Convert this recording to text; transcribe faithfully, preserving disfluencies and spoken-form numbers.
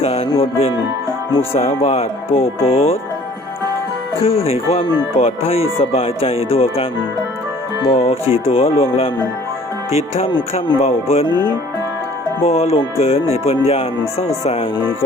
การงดเว้นมุสาวาทโป้โปด คือให้ความปลอดภัยสบายใจทั่วกัน บ่ขี้ตัวลวงลำผิดธรรมคำเว้าเพิ่น บ่ล่วงเกินให้เพิ่นย้านเศร้าสร้าง